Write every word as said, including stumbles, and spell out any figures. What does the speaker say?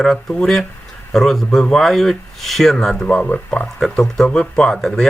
Літературі розбивають ще на два випадки. Тобто випадок,